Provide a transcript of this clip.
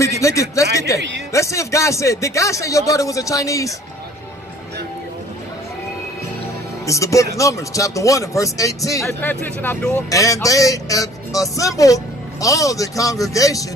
Let's get that. Let's see if God said. Did God say your daughter was a Chinese? It's the book of Numbers, chapter 1 and verse 18. Hey, pay attention, Abdul. And they assembled all the congregation.